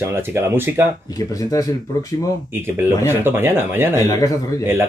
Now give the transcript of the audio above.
Llama La Chica de la Música. Y que presentas el próximo Y que lo mañana. Presento mañana. En la Casa Zorrilla. En la